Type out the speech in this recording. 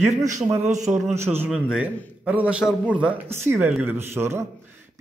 23 numaralı sorunun çözümündeyim. Arkadaşlar burada ısı ile ilgili bir soru.